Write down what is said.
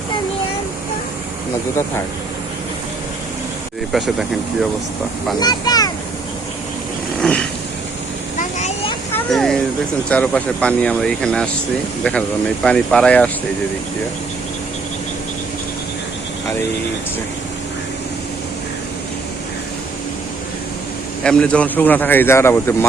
না, জুতা থাক। এই পাশে দেখেন কি অবস্থা পানি। এই দেখছেন চারপাশে পানি। আমরা এখানে আসছি দেখার জন্য, এই পানি পাড়ায় আসছে এই যে দিক দিয়ে। আর এই এমনি যখন শুকনো থাকে এই জায়গাটা বলতে।